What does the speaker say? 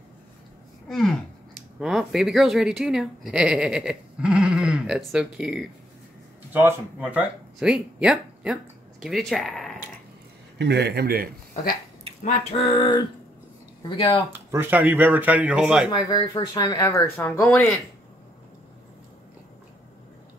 Well, baby girl's ready too now. That's so cute. It's awesome. You want to try it? Sweet. Yep. Yep. Let's give it a try. Give me that. Give me that. Okay. My turn. Here we go. First time you've ever tried it in your whole life. This is my very first time ever, so I'm going in.